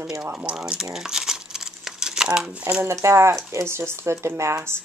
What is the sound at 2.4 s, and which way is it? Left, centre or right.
Speech, centre.